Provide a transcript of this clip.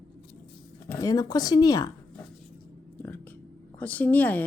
얘는 코시니아. 이렇게 코시니아예요.